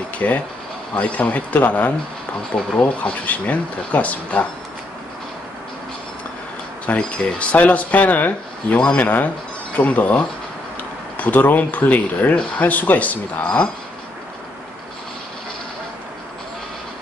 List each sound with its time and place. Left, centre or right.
0.2 s speech: left
6.9 s speech: left
9.0 s speech: left